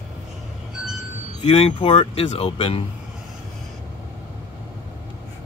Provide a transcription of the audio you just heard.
Viewing port is open.